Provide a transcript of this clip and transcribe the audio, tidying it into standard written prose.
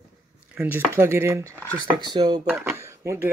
And just plug it in just like so, but won't do